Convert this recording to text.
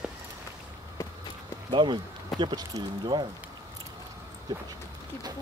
Да, мы кепочки надеваем. Кепочки.